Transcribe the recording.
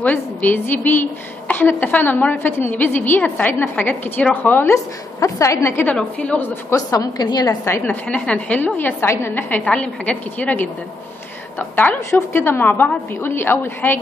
With Busy Bee. إحنا اتفقنا المرة اللي فاتت ان Busy Bee هتساعدنا في حاجات كتيرة خالص، هتساعدنا كده لو في لغز في قصة ممكن هي اللي هتساعدنا في ان إحنا نحله، هي هتساعدنا ان إحنا نتعلم حاجات كتيرة جدا. طب تعالوا نشوف كده مع بعض. بيقول لي أول حاجة.